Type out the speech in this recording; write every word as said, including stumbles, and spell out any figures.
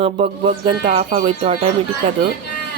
ಬಗ್ ಬಗ್ ಅಂತ ಆಫ್ ಆಗೋಯ್ತು ಆಟೋಮೆಟಿಕ್ ಅದು.